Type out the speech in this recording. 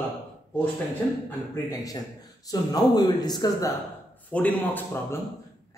Post tension and pretension. So now we will discuss the 14 marks problem.